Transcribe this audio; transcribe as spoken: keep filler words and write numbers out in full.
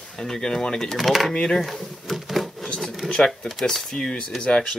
And you're gonna wanna get your multimeter just to check that this fuse is actually